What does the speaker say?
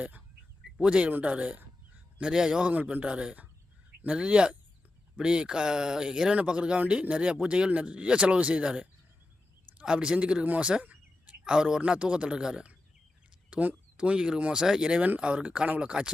பூஜைகள் பண்ணுறாரு, நிறையா யோகங்கள் பண்ணுறாரு, நிறையா இப்படி இறைவனை பார்க்குறதுக்காக வேண்டி நிறையா பூஜைகள் நிறைய செலவு செய்தார். அப்படி செஞ்சுக்கிட்டு இருக்கும் மோச அவர் ஒரு நாள் தூக்கத்தில் இருக்கார். தூங்கிக்கிட்டு இருக்கும் மோச இறைவன் அவருக்கு கனவுல காட்சி.